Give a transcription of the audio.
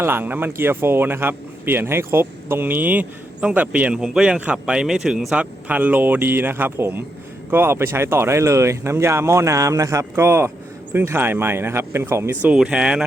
หลังน้ำมันเกียร์โฟนะครับ เปลี่ยนให้ครบตรงนี้ตั้งแต่เปลี่ยนผมก็ยังขับไปไม่ถึงสัก1,000โลดีนะครับผมก็เอาไปใช้ต่อได้เลย น้ำยาหม้อน้ำนะครับ ก็เพิ่งถ่ายใหม่นะครับ เป็นของมิตซูแท้นะ